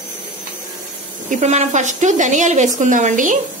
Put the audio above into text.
ఇప్పుడు మనం ఫస్ట్ ధనియాలు వేసుకుందామండి.